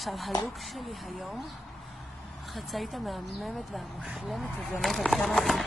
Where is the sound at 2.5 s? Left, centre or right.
Centre.